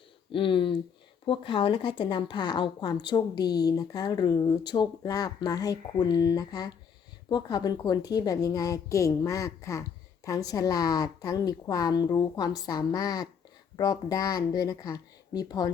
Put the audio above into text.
พวกเขานะคะจะนำพาเอาความโชคดีนะคะ หรือโชคลาภมาให้คุณนะคะ พวกเขาเป็นคนที่แบบยังไงเก่งมากค่ะ ทั้งฉลาดทั้งมีความรู้ความสามารถรอบด้านด้วยนะคะ มีพร